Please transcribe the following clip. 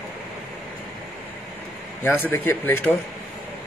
यहाँ से देखिए प्ले स्टोर।